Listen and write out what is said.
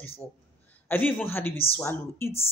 before? Have you even had it with swallow? It's